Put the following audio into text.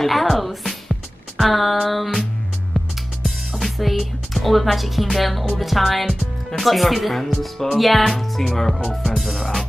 What else? Obviously, all of Magic Kingdom all the time. And seeing our friends as well. Yeah. Seeing our old friends that are out.